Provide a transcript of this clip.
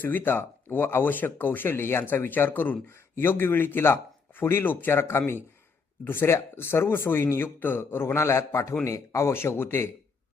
सुविधा व आवश्यक कौशल्य यांचा विचार करून योग्य वेळी तिला पुढील उपचाराकामी दुसऱ्या सर्व सोयींयुक्त रुग्णालयात पाठवणे आवश्यक होते.